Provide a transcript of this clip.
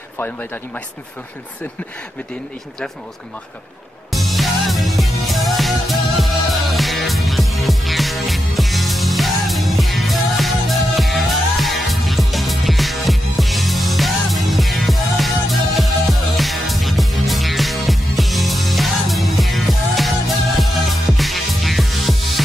Vor allem, weil da die meisten Firmen sind, mit denen ich ein Treffen ausgemacht habe.